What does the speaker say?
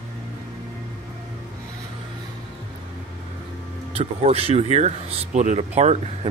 Took a horseshoe here, split it apart, and